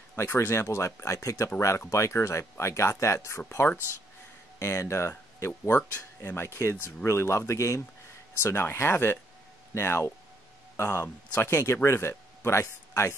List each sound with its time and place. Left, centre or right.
0.1 s speech: left
5.8 s speech: centre
6.3 s speech: left